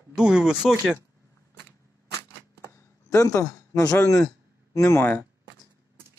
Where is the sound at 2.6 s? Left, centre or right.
Left.